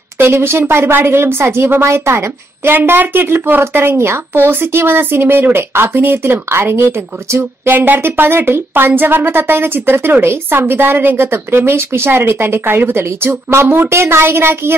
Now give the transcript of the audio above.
Television പരിപാടികളിലും സജീവമായ താരം 2008 പുറത്തിറങ്ങിയ പോസിറ്റീവ് എന്ന സിനിമയിലൂടെ അഭിനയത്തിലും അരങ്ങേറ്റം കുറിച്ചു. 2018 പഞ്ചവർണ്ണ തത്ത എന്ന ചിത്രത്തിലൂടെ സംവിധാന രംഗത്തും രമേശ് പിഷാരടി തന്റെ കഴിവ് തെളിയിച്ചു. മമ്മൂട്ടിയെ നായകനാക്കി.